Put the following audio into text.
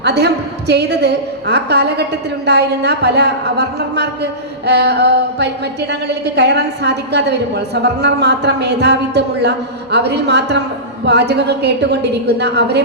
അദ്ദേഹം ചെയ്തത് ആ കാലഘട്ടത്തിലുണ്ടായിരുന്ന പല അവർണർമാർക്ക് മറ്റിടങ്ങളിലേക്ക് കയറാൻ സാധിക്കാതെ വരുമ്പോൾ സവർണർ മാത്രം മേധാവിത്വമുള്ള, അവരിൽ മാത്രം വാചകങ്ങൾ കേട്ടുകൊണ്ടിരിക്കുന്ന, അവരെ